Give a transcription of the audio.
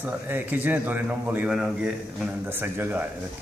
E che i genitori non volevano che uno andasse a giocare.